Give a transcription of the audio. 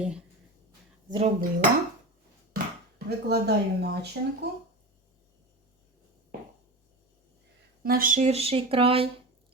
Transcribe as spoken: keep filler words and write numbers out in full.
Зробила, викладаю начинку на ширший край.